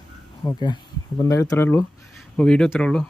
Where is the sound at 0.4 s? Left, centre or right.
Centre.